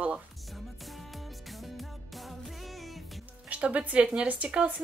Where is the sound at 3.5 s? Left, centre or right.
Right.